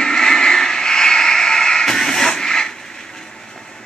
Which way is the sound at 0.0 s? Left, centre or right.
Centre.